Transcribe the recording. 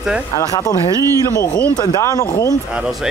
En dat gaat dan helemaal rond en daar nog rond. Ja, dat is